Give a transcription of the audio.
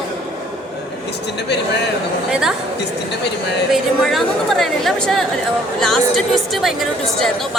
ട്വിസ്റ്റിന്റെ പെരുമഴയായിരുന്നു. ഏതാ? ട്വിസ്റ്റിന്റെ പെരുമഴ. പെരുമഴ എന്നൊന്നും പറയാനില്ല, പക്ഷെ ലാസ്റ്റ് ട്വിസ്റ്റ് ഭയങ്കര ട്വിസ്റ്റ് ആയിരുന്നു.